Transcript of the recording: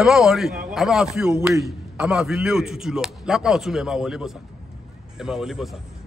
Ẹ má worry, a máa fi òwe yìí, a máa fi lé òtútù lọ. Lápá ọ̀tún mi, ẹ máa wọlé bọ̀ sà, ẹ máa wọlé bọ̀ sà.